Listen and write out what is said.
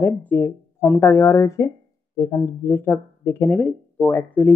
যে ফর্মটা দেওয়া রয়েছে, তো এখানে ডিটেলসটা দেখে নেবে। তো অ্যাকচুয়ালি।